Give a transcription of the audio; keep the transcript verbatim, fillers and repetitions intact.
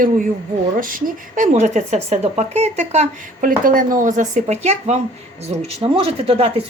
В борошні. Ви можете це все до пакетика поліетиленового засипати, як вам зручно. Можете додати.